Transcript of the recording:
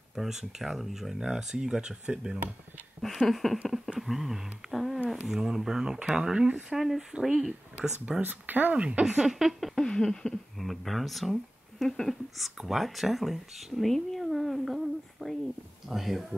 Burn some calories right now. I see you got your Fitbit on. Stop. You don't want to burn no calories? I'm trying to sleep. Let's burn some calories. You want to burn some? Squat challenge. Leave me alone. I'm going to sleep. I have